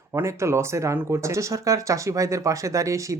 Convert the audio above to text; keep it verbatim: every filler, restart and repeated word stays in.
অনেকটা লসে রান করছে। রাজ্য সরকার চাষি ভাইদের পাশে দাঁড়িয়ে।